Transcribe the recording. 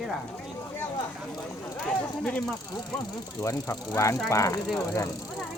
สวนผักหวานป่าว่าซั่น